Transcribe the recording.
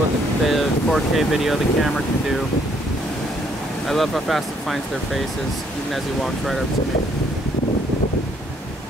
What the 4K video the camera can do. I love how fast it finds their faces, even as he walks right up to me.